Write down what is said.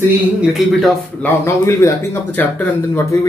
Seeing little bit of now we will be wrapping up the chapter, and then what we will